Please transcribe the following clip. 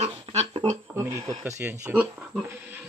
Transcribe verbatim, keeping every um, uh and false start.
Umiikot kasi yan siya.